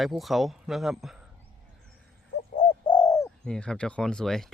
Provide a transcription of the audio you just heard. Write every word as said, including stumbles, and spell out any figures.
ภูเขานะครับ นี่ครับเจ้าคอนสวย